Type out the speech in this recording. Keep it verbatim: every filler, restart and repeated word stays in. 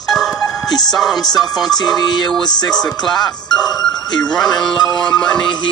He saw himself on T V, it was six o'clock. He running low on money, he